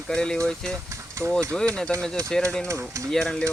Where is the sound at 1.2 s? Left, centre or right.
Right.